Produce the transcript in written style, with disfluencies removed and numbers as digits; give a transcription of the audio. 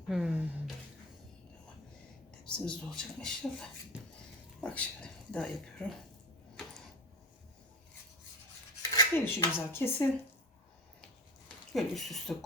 Tepsimiz de olacak inşallah. Bak şimdi bir daha yapıyorum. Gelişi güzel kesin. Böyle üst üste.